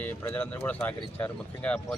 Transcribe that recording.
ప్రజలందరూ కూడా సహకరించారు. ముఖ్యంగా.